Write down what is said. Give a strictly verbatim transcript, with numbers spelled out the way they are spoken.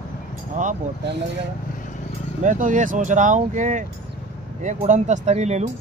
हाँ, बहुत टाइम लग जाएगा। मैं तो ये सोच रहा हूँ कि एक उड़न तस्तरी ले लूँ।